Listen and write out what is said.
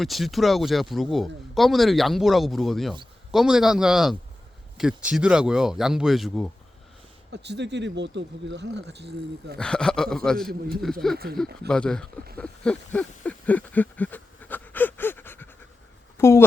질투라고 제가 부르고 검은 애를 양보라고 부르거든요. 검은 애가 항상 이렇게 지더라고요. 양보해주고. 아, 지들끼리 뭐 또 거기서 항상 같이 지내니까 서열이 뭐 있는지 아무튼. 맞아요. 포부가.